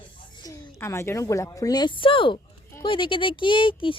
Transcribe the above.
আমার জন্য গোলাপ ফুল নিয়ে এসছো? কই দেখে দেখি কি।